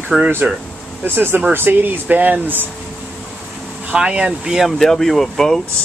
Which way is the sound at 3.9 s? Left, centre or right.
Centre.